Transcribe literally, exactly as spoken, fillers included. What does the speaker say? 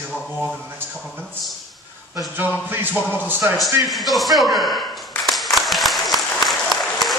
A lot more in the next couple of minutes. Ladies and gentlemen, please welcome onto the stage Steve from Gotta Feel Good.